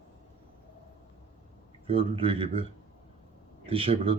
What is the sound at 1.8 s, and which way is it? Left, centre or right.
Speech, centre.